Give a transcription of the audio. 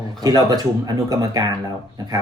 ที่เราประชุมอนุกรรมการเรานะครับ